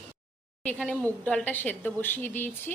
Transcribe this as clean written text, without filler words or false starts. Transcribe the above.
এখানে মুগ ডালটা সেদ্ধ বসিয়ে দিয়েছি।